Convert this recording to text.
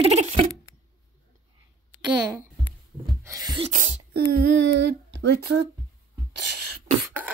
G.